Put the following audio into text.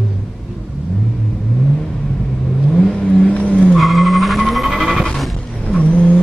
(no speech)